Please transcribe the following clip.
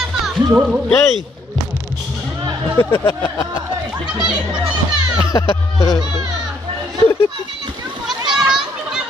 Okay.